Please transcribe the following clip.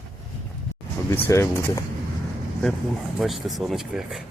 Обіцяє бути теплим. Бачите, сонечко як.